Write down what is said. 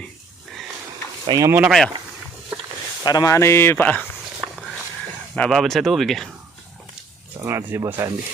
Pahinga muna kayo. Para maano yung paa. Nababad sa tubig eh. Sama natin si Boss Andy.